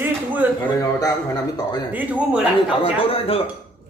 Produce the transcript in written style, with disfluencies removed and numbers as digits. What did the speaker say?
Tí chú Ở đây rồi ta cũng phải làm cái tỏi này. Tí chú mời lại tốt đấy anh Thơ.